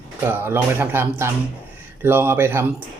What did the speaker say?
ก็ลองไปทำตาม ลองเอาไปทำ